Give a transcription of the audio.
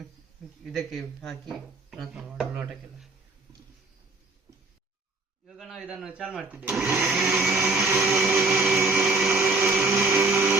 ಇದಕ್ಕೆ ಹಾಕಿ ಟ್ರಾನ್ಸ್ಫರ್ ಮಾಡುವ ಲೋಟಕ್ಕೆಲ್ಲ. ಇವಾಗ ನಾವು ಇದನ್ನು ಚಾಲು ಮಾಡ್ತಿದ್ದೇವೆ.